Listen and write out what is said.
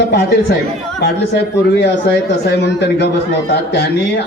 पाटील साहेब पूर्वी असं आहे तसं आहे म्हणून त्यांनी गप बसला होता. त्यांनी.